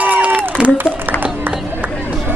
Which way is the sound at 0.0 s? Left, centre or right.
Right.